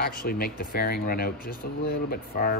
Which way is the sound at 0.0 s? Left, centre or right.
Left.